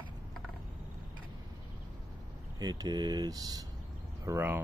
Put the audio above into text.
It is around.